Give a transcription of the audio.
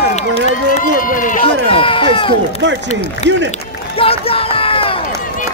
Your award-winning Glenelg High School Marching Unit. Go Dollar!